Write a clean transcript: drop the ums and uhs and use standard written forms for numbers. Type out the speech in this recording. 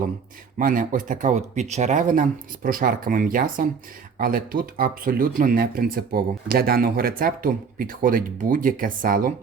У мене ось така от підчеревина з прошарками м'яса, але тут абсолютно не принципово. Для даного рецепту підходить будь-яке сало.